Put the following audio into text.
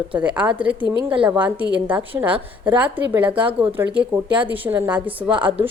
ಆದರೆ ತಿಮಿಂಗಲ ವಾಂತಿ ಎಂದಾಕ್ಷಣ ರಾತ್ರಿ ಬೆಳಗಾಗೋದ್ರೊಳಗೆ ಕೋಟ್ಯಾಧೀಶನನ್ನಾಗಿಸುವ.